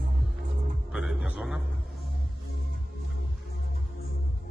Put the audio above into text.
Передня зона.